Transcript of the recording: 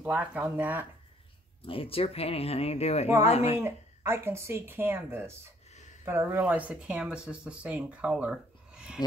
Black on that. It's your painting, honey. Do what you want. Well, I mean, I can see canvas, but I realize the canvas is the same color.